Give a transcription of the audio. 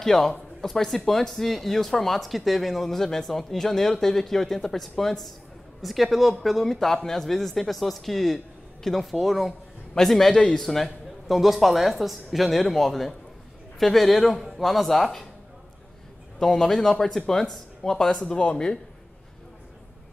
Aqui, ó, os participantes e os formatos que teve nos eventos. Então, em janeiro teve aqui 80 participantes. Isso aqui é pelo Meetup, né? Às vezes tem pessoas que não foram, mas em média é isso, né? Então, duas palestras, janeiro Movile. Fevereiro, lá na Zap. Então, 99 participantes, uma palestra do Valmir.